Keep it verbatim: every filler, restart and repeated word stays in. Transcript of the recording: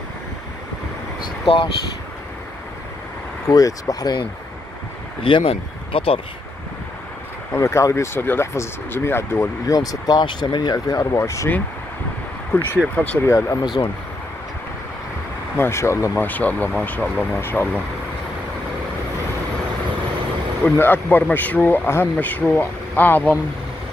ستة عشر كويت، بحرين، اليمن، قطر، المملكة العربية السعودية، الله يحفظ جميع الدول. اليوم ستة عشر ثمانية ألفين وأربعة وعشرين، كل شيء بخمسة ريال. أمازون، ما شاء الله ما شاء الله ما شاء الله ما شاء الله. قلنا أكبر مشروع، أهم مشروع، أعظم.